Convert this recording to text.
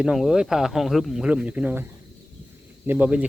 พี่น้องเอ้ย ฟ้าฮ้องครึ้มครึ้มอยู่พี่น้องเอ้ย เดี๋ยวบ่าววินสิ